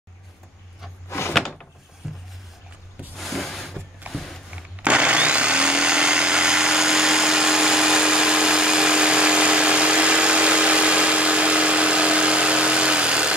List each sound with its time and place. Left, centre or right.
2.0 s music: centre
3.2 s a sound: centre
4.8 s blender: right